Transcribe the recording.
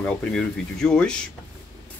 É o primeiro vídeo de hoje.